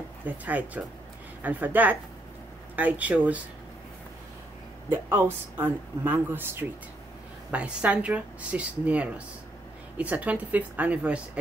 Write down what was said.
The title. And for that, I chose The House on Mango Street by Sandra Cisneros. It's a 25th anniversary.